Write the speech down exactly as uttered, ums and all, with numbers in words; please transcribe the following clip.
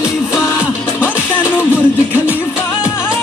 खलीफा, और तैनू बुर्ज खलीफा।